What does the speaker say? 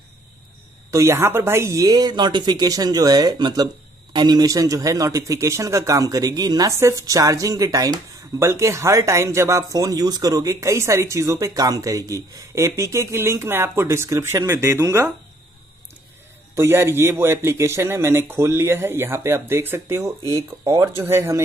तो यहाँ पर भाई ये नोटिफिकेशन जो है, मतलब एनिमेशन जो है नोटिफिकेशन का काम करेगी, ना सिर्फ चार्जिंग के टाइम बल्कि हर टाइम जब आप फोन यूज करोगे कई सारी चीजों पे काम करेगी। एपीके की लिंक मैं आपको डिस्क्रिप्शन में दे दूंगा। तो यार ये वो एप्लीकेशन है, मैंने खोल लिया है, यहाँ पे आप देख सकते हो। एक और जो है हमें।